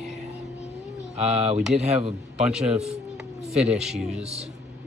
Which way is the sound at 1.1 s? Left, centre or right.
Right.